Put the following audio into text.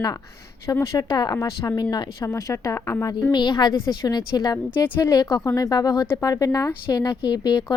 না, সমস্যাটা আমার স্বামীর নয়, সমস্যাটা আমারই। আমি হাদিসে শুনেছিলাম যে ছেলে কখনোই বাবা হতে পারবে না, সে নাকি বিয়ে।